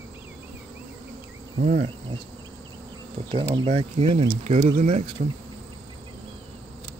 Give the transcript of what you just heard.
All right, let's put that one back in and go to the next one.